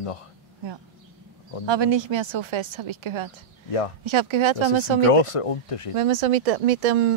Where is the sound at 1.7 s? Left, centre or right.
Right.